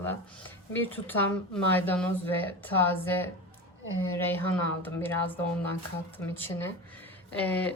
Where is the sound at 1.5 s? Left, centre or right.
Centre.